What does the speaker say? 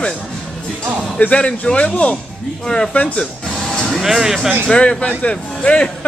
Is that enjoyable or offensive? Very offensive. Very offensive. Very.